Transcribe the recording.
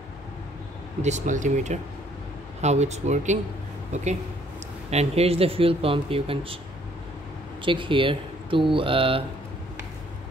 This multimeter, how it's working. Okay, and here's the fuel pump. You can check here two.